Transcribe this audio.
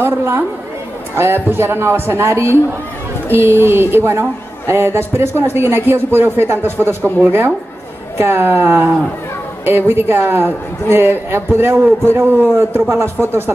Orla, pujaran a l'escenari i bueno, després quan estiguin aquí els podreu fer tantes fotos com vulgueu, que vull dir que podreu trobar les fotos.